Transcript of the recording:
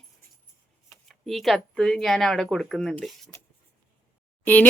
ഈ കത്ത് ഞാൻ അവിടെ കൊടുക്കുന്നുണ്ട്. ഇനി.